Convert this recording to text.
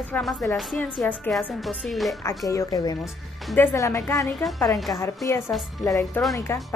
Ramas de las ciencias que hacen posible aquello que vemos, desde la mecánica para encajar piezas, la electrónica.